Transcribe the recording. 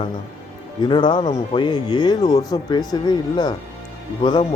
என்னடா நம்ம பையன் 7 வருஷம் பேசவே இல்லை, இப்போதான்.